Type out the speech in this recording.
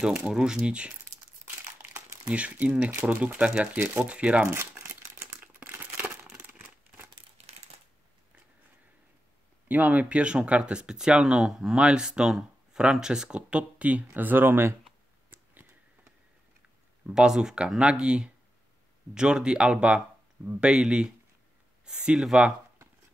Różnić niż w innych produktach, jakie otwieramy. I mamy pierwszą kartę specjalną, Milestone Francesco Totti z Romy, bazówka Nagi, Jordi Alba, Bailey, Silva.